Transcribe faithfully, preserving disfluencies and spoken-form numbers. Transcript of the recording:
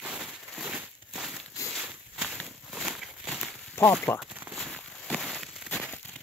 Poplar.